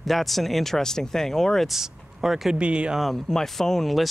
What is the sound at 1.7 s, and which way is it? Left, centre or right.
Speech, centre.